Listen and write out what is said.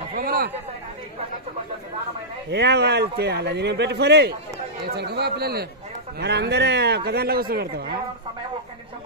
ఏ వాళ్ళు అలా నేను పెట్టుకోలే. మరి అందరే ఒక్క దాంట్లో కూర్చొని పెడతావా?